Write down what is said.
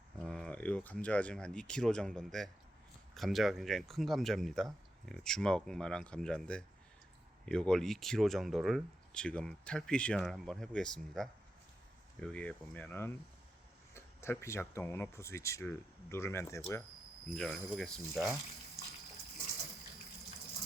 이 감자가 지금 한 2kg 정도인데 감자가 굉장히 큰 감자입니다. 주먹만한 감자인데 요걸 2kg 정도를 지금 탈피 시연을 한번 해보겠습니다. 여기에 보면은 탈피 작동 on off 스위치를 누르면 되고요. 운전을 해보겠습니다.